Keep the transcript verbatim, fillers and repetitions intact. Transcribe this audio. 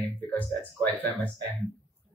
Because that's quite famous and.